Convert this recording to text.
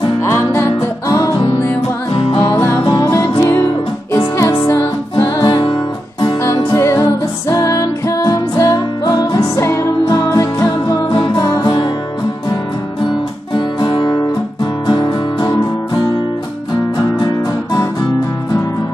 I'm not the only one. All I wanna do is have some fun until the sun comes up over Santa Monica Boulevard.